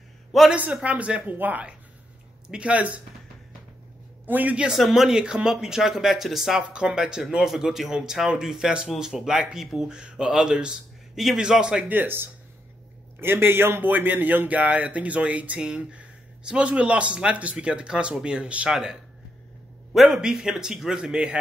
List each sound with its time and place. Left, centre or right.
0.3 s a man's voice: centre
0.8 s speech: right
2.4 s speech: centre
2.7 s speech: right
4.3 s a man's voice: right
4.7 s speech: centre
5.2 s a man's voice: centre
6.7 s a man's voice: centre
9.9 s a man's voice: centre
11.1 s speech: centre
11.9 s speech: right
18.7 s a man's voice: centre